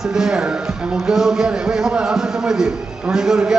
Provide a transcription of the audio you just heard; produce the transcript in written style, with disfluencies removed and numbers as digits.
To there, and we'll go get it. Wait, hold on, I'm gonna come with you. We're gonna go together.